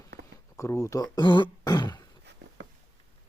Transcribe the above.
Круто.